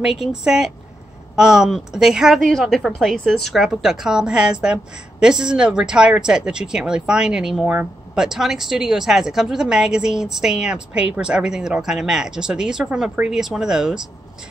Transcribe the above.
Making set. They have these on different places. Scrapbook.com has them. This isn't a retired set that you can't really find anymore, but Tonic Studios has it. It comes with a magazine, stamps, papers, everything that all kind of matches. So these are from a previous one of those.